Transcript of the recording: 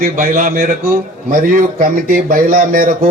Bylaw మేరకు మరియు committee bylaw మేరకు.